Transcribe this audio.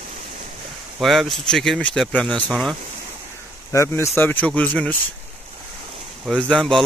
Bayağı bir su çekilmiş depremden sonra. Hepimiz tabii çok üzgünüz. O yüzden.